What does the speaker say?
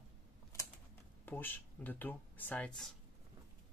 Push the two sides.